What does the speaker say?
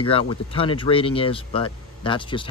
Figure out what the tonnage rating is, but that's just